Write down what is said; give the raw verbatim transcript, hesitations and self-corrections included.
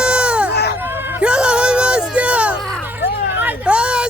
খেলা হইবে আজকে। এই।